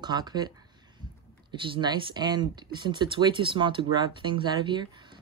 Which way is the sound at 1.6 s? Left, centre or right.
Centre.